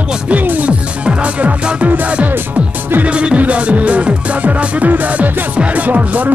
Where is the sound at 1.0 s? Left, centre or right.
Right.